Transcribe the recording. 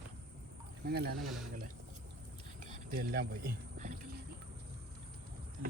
അനങ്ങല്ലേ അനങ്ങല്ലേ അനങ്ങല്ലേ, ഇതെല്ലാം പോയി.